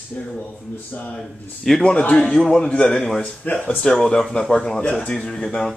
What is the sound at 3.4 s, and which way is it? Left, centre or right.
Speech, left.